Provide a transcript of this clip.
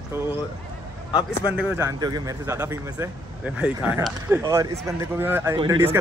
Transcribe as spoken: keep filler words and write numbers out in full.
तो आप इस बंदे को तो जानते हो कि मेरे से ज़्यादा फेमस है। अरे भाई कहाँ यार। और इस बंदे को भी मैं इंट्रोड्यूस।